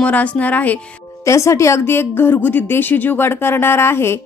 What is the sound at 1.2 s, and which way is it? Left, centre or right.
Speech, left.